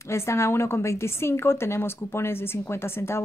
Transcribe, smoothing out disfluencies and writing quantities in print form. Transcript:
Están a 1.25, tenemos cupones de 50 centavos.